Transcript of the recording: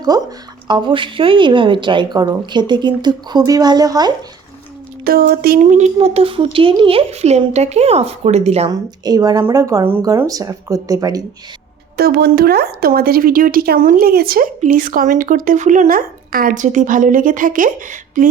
অবশ্যই এইভাবে ট্রাই করো, খেতে কিন্তু খুবই ভালো হয়। তো 3 মিনিট মতো ফুটিয়ে নিয়ে ফ্লেমটাকে অফ করে দিলাম। এবার আমরা গরম গরম সার্ভ করতে পারি। তো বন্ধুরা, তোমাদের ভিডিওটি কেমন লেগেছে প্লিজ কমেন্ট করতে ভুলো না। আর যদি ভালো লেগে থাকে প্লিজ।